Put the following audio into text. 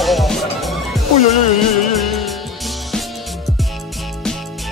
Oei, oei, oei, oei, oei.